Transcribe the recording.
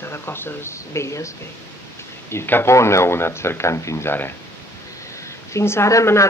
De coses velles. Que... I cap on heu anat cercant fins ara? Fins ara hem anat.